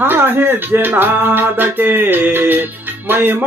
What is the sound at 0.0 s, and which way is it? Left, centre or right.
Speech, right.